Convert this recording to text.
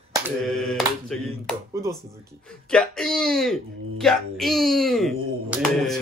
めっちゃギント。ウド鈴木。キャイーンキャイーン。